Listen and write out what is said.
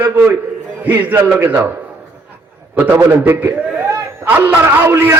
কই? হিজড়ার লগে যাও। কথা বলেন ঠিক? আল্লাহর আউলিয়া।